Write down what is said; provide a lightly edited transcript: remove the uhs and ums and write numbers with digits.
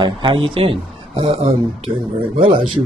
How are you doing? I'm doing very well, as you